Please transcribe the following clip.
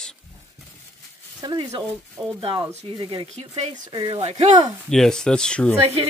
Some of these old, old dolls, you either get a cute face or you're like, oh. Yes, that's true. It's like,